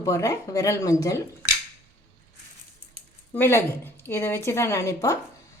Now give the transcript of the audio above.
போடுற விரல் மஞ்சள், மிளகு, இதை வச்சு தான் நான் இப்போ.